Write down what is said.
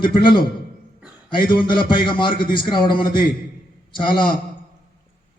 పిల్లలు 500 పైగా మార్కు తీసుకురావడం అనేది చాలా.